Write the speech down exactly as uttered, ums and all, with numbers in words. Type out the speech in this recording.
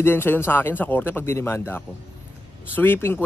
Ebidensya yun sa akin sa korte pag dinimanda ako. Sweeping.